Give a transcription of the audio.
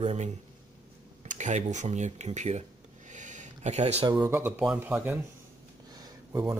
Programming cable from your computer. Okay, so we've got the BinePlug in. We want